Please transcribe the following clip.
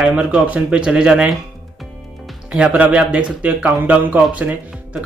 Timer के option पे चले जाना है। यहाँ पर अभी आप देख सकते हो काउंटडाउन का ऑप्शन है, तो।